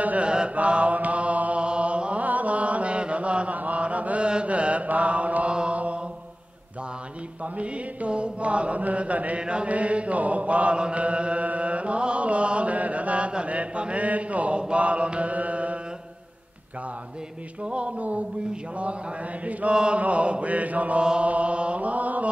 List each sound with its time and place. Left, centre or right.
0.2 s mantra: right
1.6 s chant: right
2.2 s mantra: right
5.5 s mantra: right
7.5 s mantra: right
9.4 s chant: right
14.6 s mantra: right
17.6 s mantra: right
19.7 s mantra: right
21.0 s mantra: right
21.3 s chant: right